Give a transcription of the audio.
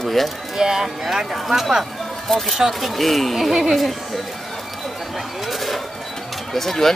Bu, ya. Iya. Ya, enggak apa-apa. Mau di syuting. Iya. Biasa jual.